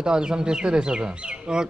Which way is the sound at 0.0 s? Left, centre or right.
Centre.